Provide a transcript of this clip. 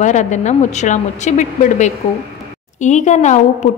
ಅದನ್ನು ಮುಚ್ಚಳ ಮುಚ್ಚಿ ಬಿಟ್ಬಿಡಬೇಕು. ಈಗ ನಾವು.